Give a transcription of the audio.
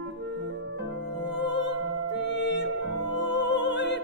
Und die